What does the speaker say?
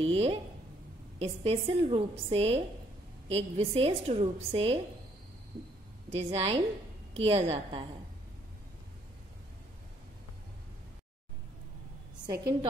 लिए स्पेशल रूप से, एक विशेष रूप से डिजाइन किया जाता है। सेकंड।